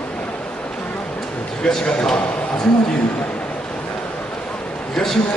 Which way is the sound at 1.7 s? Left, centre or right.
Left.